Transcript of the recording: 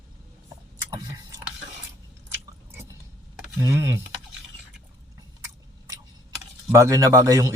Bagay na bagay yung